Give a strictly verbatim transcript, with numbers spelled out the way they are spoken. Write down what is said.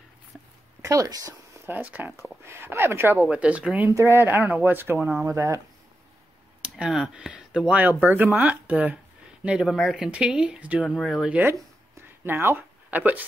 Colors. So that's kind of cool. I'm having trouble with this green thread. I don't know what's going on with that. Uh, the Wild Bergamot, the Native American tea, is doing really good. Now, I put